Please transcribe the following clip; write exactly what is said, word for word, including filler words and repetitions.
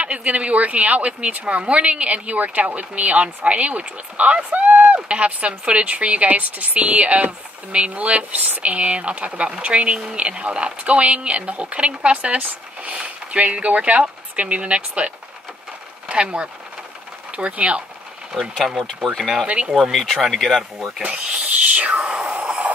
Is gonna be working out with me tomorrow morning, and he worked out with me on Friday, which was awesome. I have some footage for you guys to see of the main lifts, and I'll talk about my training and how that's going and the whole cutting process. You ready to go work out? It's gonna be the next clip. Time warp to working out. Or time warp to working out. Ready? Or me trying to get out of a workout.